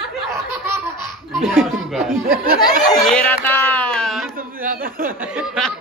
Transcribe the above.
ये रहा था। सबसे ज्यादा।